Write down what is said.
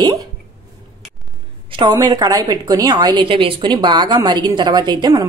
stove మీద కడాయి పెట్టుకుని oil అయితే వేసుకుని బాగా మరిగిన తర్వాత అయితే మనం